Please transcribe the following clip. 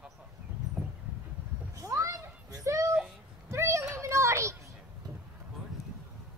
1, 2, 3, Illuminati!